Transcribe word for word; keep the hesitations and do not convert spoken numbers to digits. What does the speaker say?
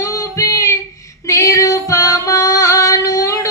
రూపి నిరుపమానుడు.